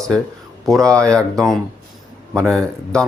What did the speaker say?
আছে, পুরা একদম মানে।